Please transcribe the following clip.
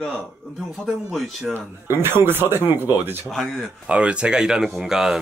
은평구 서대문구에 위치한. 은평구 서대문구가 어디죠? 아니에요. 바로 제가 일하는 공간.